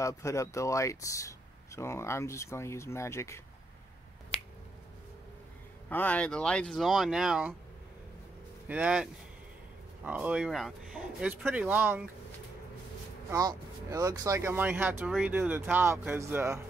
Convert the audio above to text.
Put up the lights, so I'm just going to use magic. Alright, the lights is on now. See that? All the way around. It's pretty long. Well, it looks like I might have to redo the top because the